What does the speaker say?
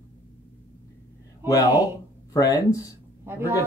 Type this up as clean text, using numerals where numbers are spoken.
Well, friends, happy